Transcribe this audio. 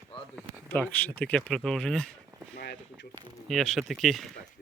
Так, ще таке продовження. Має таку чорту. Є ще такий.